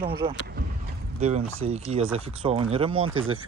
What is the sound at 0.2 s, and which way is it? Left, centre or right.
Speech, centre.